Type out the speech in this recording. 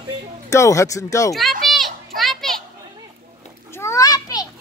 Go, Hudson, go. Drop it! Drop it! Drop it!